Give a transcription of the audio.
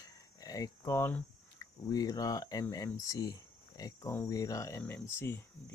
Akaun Wira MMC. Akaun Wira MMC.